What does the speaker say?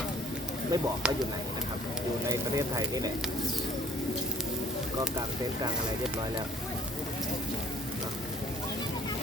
ไม่บอกว่าอยู่ไหนนะครับ อยู่ในประเทศไทยนี่แหละ ก็กางเต็นท์กางอะไรเรียบร้อยแล้ว เนาะ